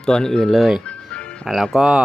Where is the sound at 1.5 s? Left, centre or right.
Centre.